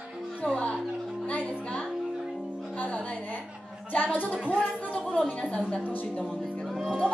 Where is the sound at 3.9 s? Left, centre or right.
Left.